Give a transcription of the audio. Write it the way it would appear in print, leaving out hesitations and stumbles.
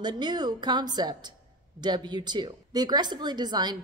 The new Concept W2. The aggressively designed